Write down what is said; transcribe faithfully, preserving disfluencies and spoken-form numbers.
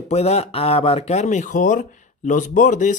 Pueda abarcar mejor los bordes.